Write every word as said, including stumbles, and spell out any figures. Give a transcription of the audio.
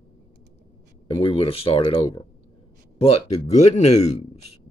And we would have started over. But the good news,